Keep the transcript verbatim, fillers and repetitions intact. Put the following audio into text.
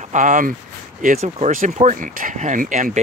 um, is, of course, important. And, and